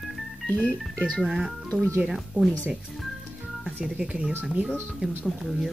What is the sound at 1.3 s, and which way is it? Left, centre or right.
Speech, centre.